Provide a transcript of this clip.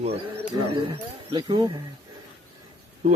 Lekhu.